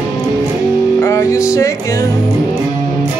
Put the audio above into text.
Are you shaking?